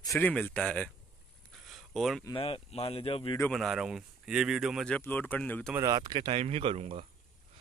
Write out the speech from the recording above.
Free मिलता है। और मैं मान लीजिए अब वीडियो बना रहा हूँ, ये वीडियो मुझे अपलोड करनी होगी तो मैं रात के टाइम ही करूँगा।